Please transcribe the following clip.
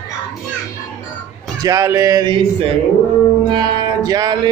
Ya le diste una, ya le